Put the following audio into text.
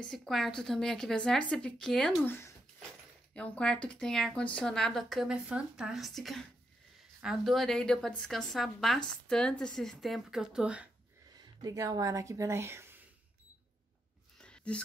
Esse quarto também aqui, apesar de ser pequeno, é um quarto que tem ar-condicionado, a cama é fantástica. Adorei, deu pra descansar bastante esse tempo que eu tô. Ligar o ar aqui, peraí.